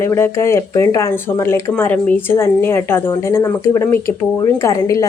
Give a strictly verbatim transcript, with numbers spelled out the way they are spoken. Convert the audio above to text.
ഇവിടെയൊക്കെ എപ്പോഴും ട്രാൻസ്ഫോമറിലേക്ക് മരം വീഴ്ച തന്നെയാണ് കേട്ടോ. അതുകൊണ്ട് തന്നെ നമുക്കിവിടെ മിക്കപ്പോഴും കറണ്ടില്ല.